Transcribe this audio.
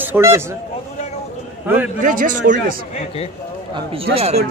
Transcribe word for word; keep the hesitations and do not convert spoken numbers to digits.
Hold this. Just, just hold this. Okay. Just hold.